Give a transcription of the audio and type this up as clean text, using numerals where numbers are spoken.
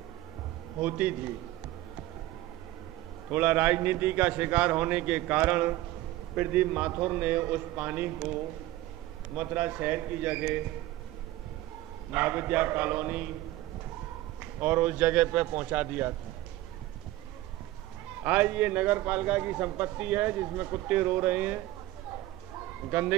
होती थी। थोड़ा राजनीति का शिकार होने के कारण प्रदीप माथुर ने उस पानी को मथुरा शहर की जगह महाविद्या कॉलोनी और उस जगह पर पहुंचा दिया था। आज ये नगर पालिका की संपत्ति है जिसमें कुत्ते रो रहे हैं, गंदे।